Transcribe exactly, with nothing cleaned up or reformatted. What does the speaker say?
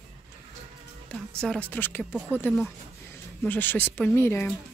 Так, зараз трошки походимо, може, щось поміряємо.